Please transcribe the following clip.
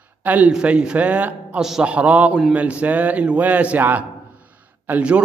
الفيفاء الصحراء الملساء الواسعة. الجرف.